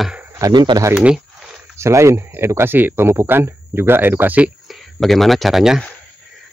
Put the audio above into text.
Admin pada hari ini selain edukasi pemupukan juga edukasi bagaimana caranya.